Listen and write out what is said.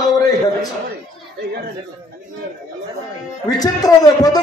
ಹೆಚ್ಚು. ವಿಚಿತ್ರದ ಪದ.